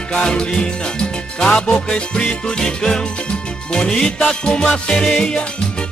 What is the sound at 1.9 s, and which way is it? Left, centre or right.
Music, left.